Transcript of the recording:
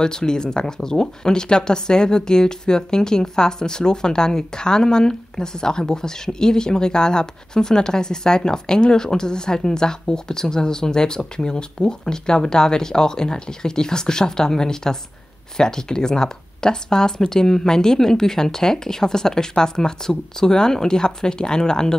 Zu lesen, sagen wir es mal so. Und ich glaube, dasselbe gilt für Thinking Fast and Slow von Daniel Kahneman. Das ist auch ein Buch, was ich schon ewig im Regal habe. 530 Seiten auf Englisch und es ist halt ein Sachbuch beziehungsweise so ein Selbstoptimierungsbuch. Und ich glaube, da werde ich auch inhaltlich richtig was geschafft haben, wenn ich das fertig gelesen habe. Das war's mit dem Mein Leben in Büchern Tag. Ich hoffe, es hat euch Spaß gemacht zuzuhören und ihr habt vielleicht die ein oder andere